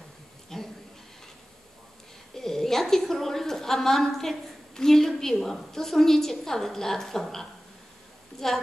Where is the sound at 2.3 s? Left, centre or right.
Centre.